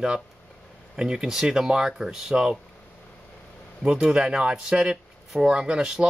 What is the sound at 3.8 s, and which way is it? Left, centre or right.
Speech, centre.